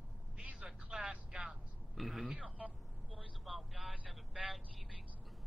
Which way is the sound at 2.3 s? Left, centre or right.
Right.